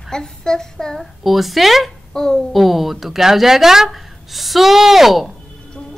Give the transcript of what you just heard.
S S. ओ से ओ। ओ, तो क्या हो जाएगा? सो।